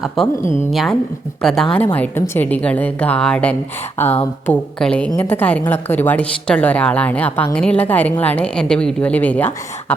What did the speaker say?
അപ്പം ഞാൻ പ്രധാനമായിട്ടും ചെടികൾ, ഗാർഡൻ, പൂക്കൾ, ഇങ്ങനത്തെ കാര്യങ്ങളൊക്കെ ഒരുപാട് ഇഷ്ടമുള്ള ഒരാളാണ്. അപ്പം അങ്ങനെയുള്ള കാര്യങ്ങളാണ് എന്റെ വീഡിയോയിൽ വരിക.